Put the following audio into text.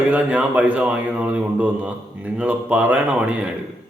ഞാൻ പൈസ വാങ്ങിയെന്ന് പറഞ്ഞ് കൊണ്ടുവന്നാൽ നിങ്ങൾ പറയണ പണി ഞാൻ എടുക്കും.